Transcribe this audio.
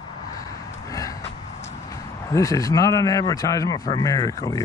This is not an advertisement for Miracle.